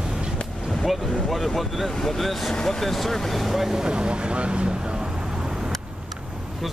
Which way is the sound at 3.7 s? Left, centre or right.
Right.